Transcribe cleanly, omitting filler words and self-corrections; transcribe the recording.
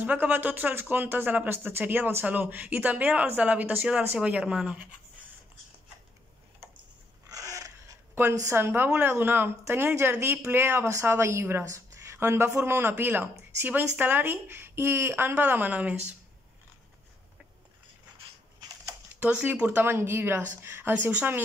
Es va acabar tots els contes de la prestatgeria del saló i també els de l'habitació de la seva germana. Quan se'n va voler adonar, tenia el jardí ple a vessar de llibres. En va formar una pila, s'hi va instal·lar-hi i en va demanar més. Tots li portaven llibres, els seus amics.